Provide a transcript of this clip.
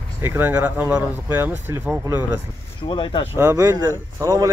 Ekranga raqamlarimizni qo'yamiz, telefon qilaverasizlar. Shu bola aytadi. Ha, bo'ldi. Salom.